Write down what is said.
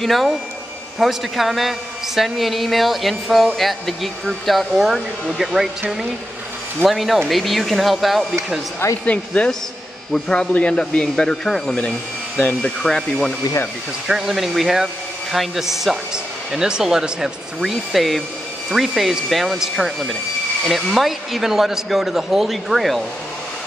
You know, post a comment, send me an email, info@thegeekgroup.org. Will get right to me. Let me know. Maybe you can help out, because I think this would probably end up being better current limiting than the crappy one that we have, because the current limiting we have kind of sucks. And this will let us have three-phase balanced current limiting. And it might even let us go to the holy grail.